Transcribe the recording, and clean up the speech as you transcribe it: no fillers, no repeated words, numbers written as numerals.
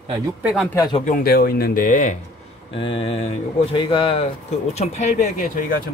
600A 적용되어 있는데, 요거 저희가 그 5800에 저희가 좀